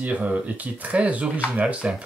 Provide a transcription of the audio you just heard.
Et qui est très original, c'est un